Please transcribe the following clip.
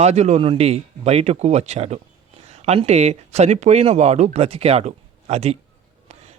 సమాధిలో నుండి బయటకు వచ్చాడు. అంటే చనిపోయిన వాడు బ్రతికాడు. అది.